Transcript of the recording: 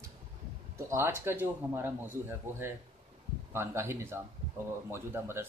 तो आज का जो हमारा मौजू है वो है खानकाही निज़ाम और मौजूदा मदरसा।